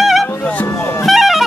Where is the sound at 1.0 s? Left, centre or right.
Centre.